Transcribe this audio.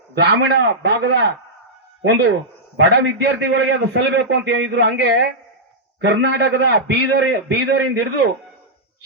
ಗ್ರಾಮೀಣ ಭಾಗದ ಒಂದು ಬಡ ವಿದ್ಯಾರ್ಥಿಗಳಿಗೆ ಅದು ಸಲ್ಲಬೇಕು ಅಂತ ಏನಿದ್ರು, ಹಂಗೆ ಕರ್ನಾಟಕದ ಬೀದರಿಂದ ಹಿಡಿದು.